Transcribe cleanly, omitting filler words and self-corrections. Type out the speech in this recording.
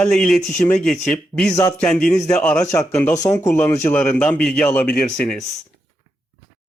İletişime geçip bizzat kendiniz de araç hakkında son kullanıcılarından bilgi alabilirsiniz.